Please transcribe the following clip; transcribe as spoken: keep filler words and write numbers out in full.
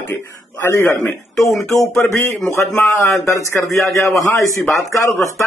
के अलीगढ़ में, तो उनके ऊपर भी मुकदमा दर्ज कर दिया गया वहां इसी बात का और गिरफ्तार।